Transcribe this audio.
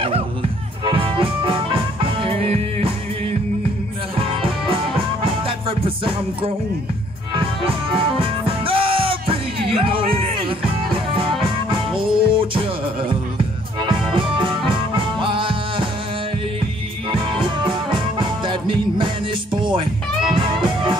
And that represent I'm grown. No, no, oh, child. Why that mean mannish boy?